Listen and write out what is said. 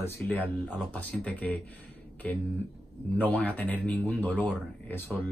Decirle a los pacientes que no van a tener ningún dolor. Eso.